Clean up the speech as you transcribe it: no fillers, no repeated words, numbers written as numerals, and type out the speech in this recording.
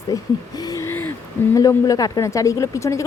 লোমগুলোকে আটকানো হচ্ছে। আর এইগুলো পিছনে যেগুলো।